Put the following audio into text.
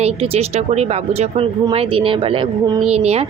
একটু চেষ্টা করি বাবু যখন ঘুমায় দিনের বেলায় ঘুমিয়ে নেওয়ার।